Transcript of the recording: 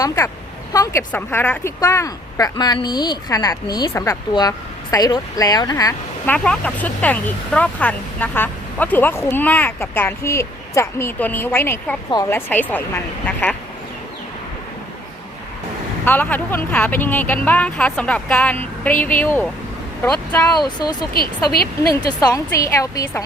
อมกับห้องเก็บสัมภาระที่กว้างประมาณนี้ขนาดนี้สำหรับตัวไซส์รถแล้วนะคะ มาพร้อมกับชุดแต่งอีกรอบคันนะคะ ก็ถือว่าคุ้มมากกับการที่จะมีตัวนี้ไว้ในครอบครองและใช้สอยมันนะคะ เอาละค่ะทุกคนค่ะเป็นยังไงกันบ้างคะสำหรับการรีวิว รถเจ้า Suzuki Swift 1.2 GL ปี